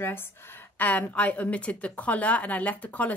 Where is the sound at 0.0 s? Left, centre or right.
Left.